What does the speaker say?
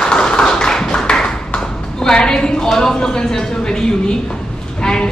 To add, I think all of your concepts are very unique and